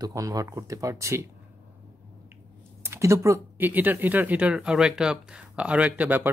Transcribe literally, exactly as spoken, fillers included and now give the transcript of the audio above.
Convert করতে পারছি। কিন্তু এটার এটার এটার আরও একটা আরও একটা ব্যাপার।